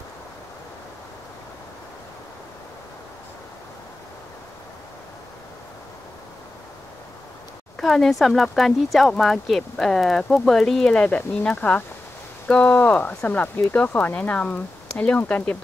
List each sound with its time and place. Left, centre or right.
7.7 s speech: centre
10.9 s speech: left